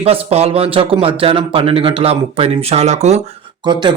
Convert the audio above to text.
Bus పాల్వంచకు మధ్యాహ్నం 12 గంటల 30 నిమిషాలకు, కొత్త.